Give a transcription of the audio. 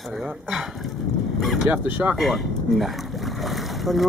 All right. Jeff the shark or what? Nah.